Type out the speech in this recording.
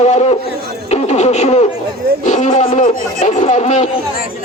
గారు, కీర్తి శిష్యులు Sriramulu ex army.